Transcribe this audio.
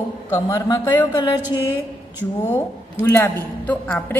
કમરમાં કયો કલર છે? જુઓ, ગુલાબી. તો આપણે